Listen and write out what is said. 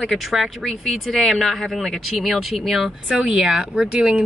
Like a tracked refeed today. I'm not having like a cheat meal. So yeah, we're doing